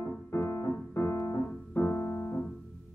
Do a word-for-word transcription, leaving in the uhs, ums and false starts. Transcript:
(no speech)